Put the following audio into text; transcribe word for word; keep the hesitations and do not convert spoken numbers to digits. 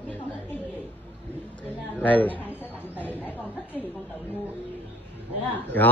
Đây. Con thích cái gì con tự mua. Được không?